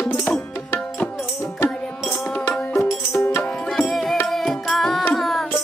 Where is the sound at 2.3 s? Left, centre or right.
Centre.